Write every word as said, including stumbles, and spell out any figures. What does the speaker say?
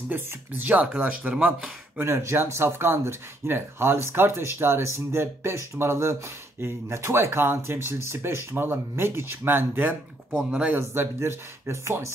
Sürprizci arkadaşlarıma önereceğim safkandır. Yine Halis Karataş idaresinde beş numaralı e, Natuve Kağan temsilcisi beş numaralı Megicman de kuponlara yazılabilir ve son